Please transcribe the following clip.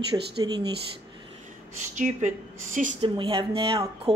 Interested in this stupid system we have now.